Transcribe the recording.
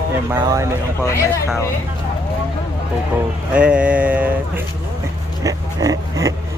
នេះមកហើយនេះបងប្អូននៅថោនគូគូអេ។